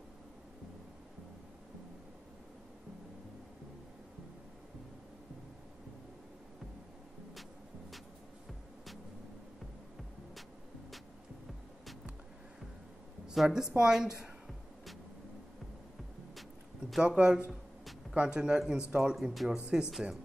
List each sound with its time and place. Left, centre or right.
13.3 s a woman's voice: centre
17.0 s a woman's voice: centre